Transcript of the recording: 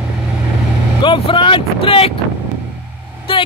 Kom Frans, trek! Trek.